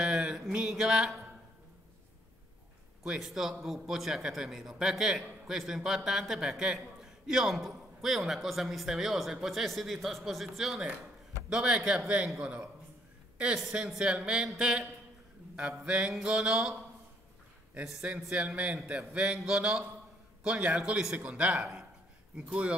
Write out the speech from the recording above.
Migra questo gruppo CH3-. Perché questo è importante? Perché qui è una cosa misteriosa, i processi di trasposizione dov'è che avvengono? Essenzialmente avvengono con gli alcoli secondari, in cui